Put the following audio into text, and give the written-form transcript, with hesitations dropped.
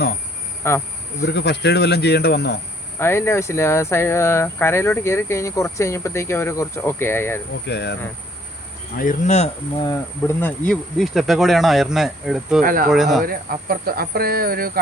ആ. ഇവർക്ക് first aid വല്ലതും ചെയ്യേണ്ട വന്നോ? അതിന്റെ ആവശ്യമില്ല. കരയിലോട്ട് കയറി കഴിഞ്ഞ് കുറച്ച് കഴിഞ്ഞപ്പോഴത്തേക്ക് അവർ കുറച്ച് ഓക്കെ ആയായിരുന്നു. ഓക്കെ ആയിരുന്നു. അയറിന് ഇവിടുന്ന് ഈ സ്റ്റെപ്പെ കൂടെയാണോ അയറിനെ എടുത്ത് പുഴയെന്ന്? അല്ല, അവര് അപ്പുറേ ഒരു.